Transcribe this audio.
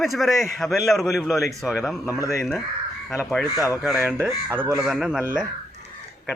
മച്ചന്മാരെ, അപ്പോൾ എല്ലാവർക്കും ഒരു വ്ലോഗിലേക്ക് സ്വാഗതം. നമ്മളിതേ ഇന്ന് നല്ല പഴുത്ത അവക്കാടയുണ്ട്, അതുപോലെ തന്നെ നല്ല.